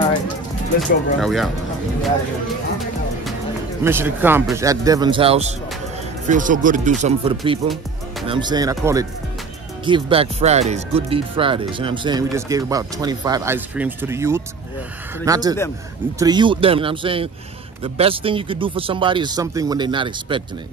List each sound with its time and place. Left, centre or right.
0.7 s speech: centre
3.8 s speech: centre